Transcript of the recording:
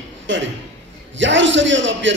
ಮಾಡಿ ಯಾರು ಸರಿಯಾದ ಅಭ್ಯರ್ಥಿ.